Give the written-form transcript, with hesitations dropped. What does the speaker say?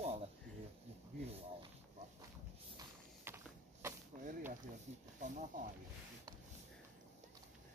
Puolet jos nyt villa ottaa. Se on eri asia, jos nyt ottaa nahaa irti.